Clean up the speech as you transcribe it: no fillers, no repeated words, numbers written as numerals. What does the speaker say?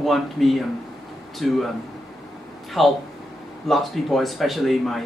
Want me to help lots of people, especially my